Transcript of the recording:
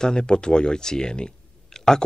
Po tvojoj cijeni. Ako